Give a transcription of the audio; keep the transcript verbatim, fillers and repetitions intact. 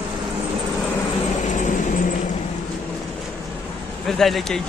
मेरो दाइले केही।